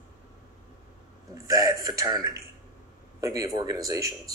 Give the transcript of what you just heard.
That fraternity. Maybe of organizations.